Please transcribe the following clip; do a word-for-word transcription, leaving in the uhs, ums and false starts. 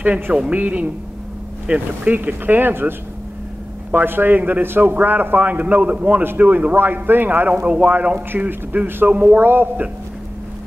Potential meeting in Topeka, Kansas, by saying that it's so gratifying to know that one is doing the right thing. I don't know why I don't choose to do so more often.